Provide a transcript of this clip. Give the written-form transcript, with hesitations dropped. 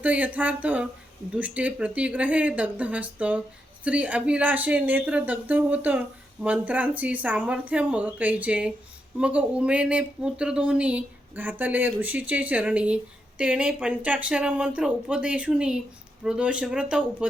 यथार्थ दुष्टे प्रतिग्रहे दग्धहस्त. स्त्री अभिलाषे नेत्र दग्ध होत मंत्रांसी सामर्थ्य मग कैचे. मग उमेने पुत्र दोन्ही घातले ऋषीचे चरणी. तेणे पंचाक्षर मंत्र उपदेशुनी प्रदोषव्रत.